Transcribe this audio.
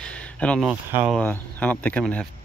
I don't know how, I don't think I'm gonna have